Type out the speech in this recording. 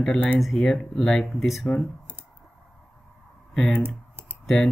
Lines here like this one, and then.